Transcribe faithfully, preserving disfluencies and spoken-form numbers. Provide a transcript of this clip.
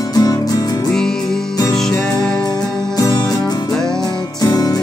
We share flats in.